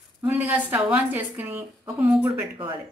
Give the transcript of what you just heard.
ముందుగా stove on చేసుకుని ఒక మూకుడు పెట్టుకోవాలి.